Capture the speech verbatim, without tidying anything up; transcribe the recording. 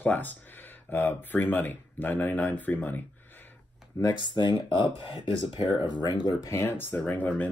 Class. Uh, free money, nine ninety-nine free money. Next thing up is a pair of Wrangler pants. The Wrangler men's.